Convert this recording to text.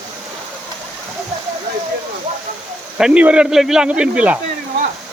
தண்ணி வர இடத்துல இருப்பீங்களா? அங்கே போய் இருப்பீங்களா?